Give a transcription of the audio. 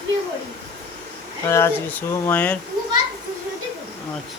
তাই আজকে শুভ মায়ের আচ্ছা।